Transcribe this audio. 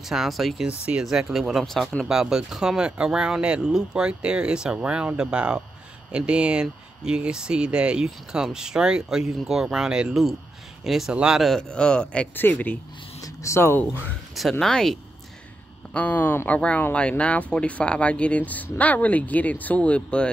Time so you can see exactly what I'm talking about. But coming around that loop right there, it's a roundabout, and then you can see that you can come straight or you can go around that loop, and it's a lot of activity. So tonight, around like 9:45, I get into, not really get into it, but